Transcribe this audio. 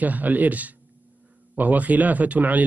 الإرث، وهو خلافة عن.